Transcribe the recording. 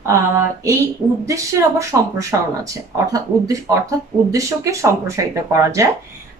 এই উদ্দেশ্যের আবার সম্প্রসারণ আছে, অর্থাৎ উদ্দেশ্যকে সম্প্রসারিত করা যায়।